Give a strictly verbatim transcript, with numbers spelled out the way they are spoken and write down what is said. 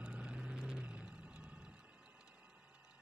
(no speech)